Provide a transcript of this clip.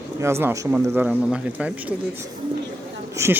Я знав, що ми не даремно на Глінтвейн пішли дивитися. Точніше,